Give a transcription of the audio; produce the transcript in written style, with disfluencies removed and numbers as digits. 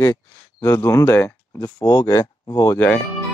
जो धुंध है, जो फॉग है, वो हो जाए।